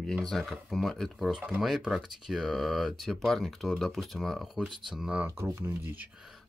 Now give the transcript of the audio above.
Я не знаю, как это просто по моей практике, те парни, кто, допустим, охотится на крупную дичь.